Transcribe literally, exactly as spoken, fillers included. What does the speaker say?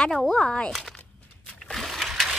Đủ rồi.